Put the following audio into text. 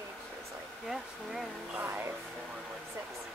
Age is like Yes, there is. 5, 6.